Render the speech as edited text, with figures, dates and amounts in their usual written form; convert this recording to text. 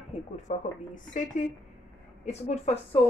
It's good for obesity. It's good for so